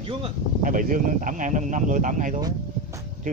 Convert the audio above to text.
Dương ạ. 27 dương 8 ngày, hôm nay mùng 5 rồi, 8 ngày thôi.